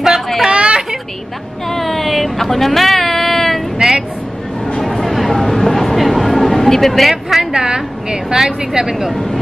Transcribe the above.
Back time! Payback time! Ako naman! Next. Hindi pepe. Left hand ah. Okay, 5, 6, 7, go.